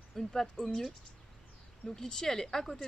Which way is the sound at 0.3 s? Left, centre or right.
Centre.